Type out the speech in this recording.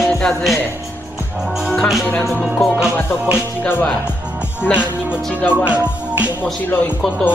だぜ。カメラの向こう側とこっち側、何にも違わん。面白いこと。